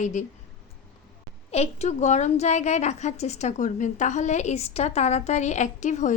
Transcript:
একটু গরম জায়গায় রাখার চেষ্টা করবেন, তাহলে ইস্টটা তাড়াতাড়ি অ্যাক্টিভ হয়ে।